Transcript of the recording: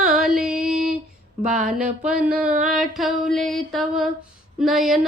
आले. बालपण आठवले तव नयन.